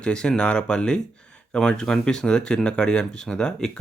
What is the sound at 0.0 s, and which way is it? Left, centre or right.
Speech, centre.